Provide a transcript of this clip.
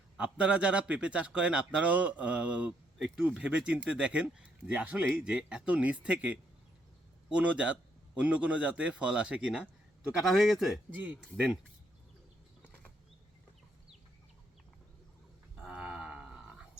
আপনারা যারা পেঁপে চাষ করেন আপনারাও একটু ভেবে চিনতে দেখেন যে আসলেই যে এত নিচ থেকে কোনো জাত অন্য কোনো জাতে ফল আসে কিনা। তো কাটা হয়ে গেছে? জি। দেন।